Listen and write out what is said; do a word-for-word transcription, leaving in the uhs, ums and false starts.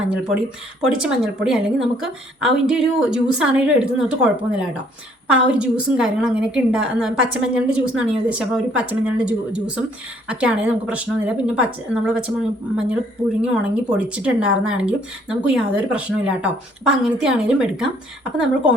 മഞ്ഞൾപ്പൊടി, പൊടിച്ച മഞ്ഞൾപ്പൊടി, അല്ലെങ്കിൽ നമുക്ക് അതിന്റെ ഒരു ജ്യൂസ് ആണെങ്കിലും എടുത്ത് നോക്കി കുഴപ്പമൊന്നുമില്ല കേട്ടോ. അപ്പോൾ ആ ഒരു ജ്യൂസും കാര്യങ്ങളും അങ്ങനെയൊക്കെ ഉണ്ടാ, പച്ചമഞ്ഞളിന്റെ ജ്യൂസ് എന്നാണ് ഞാൻ ഉദ്ദേശിച്ചത്. അപ്പോൾ ഒരു പച്ചമഞ്ഞളിന്റെ ജ്യൂ ജ്യൂസും ഒക്കെ ആണെങ്കിൽ നമുക്ക് പ്രശ്നമൊന്നുമില്ല. പിന്നെ പച്ച നമ്മൾ പച്ച മഞ്ഞൾ പുഴുങ്ങി ഉണങ്ങി പൊടിച്ചിട്ടുണ്ടായിരുന്നാണെങ്കിലും നമുക്ക് യാതൊരു പ്രശ്നവുമില്ല കേട്ടോ. അപ്പോൾ അങ്ങനത്തെ ആണെങ്കിലും എടുക്കാം. അപ്പോൾ നമ്മൾ.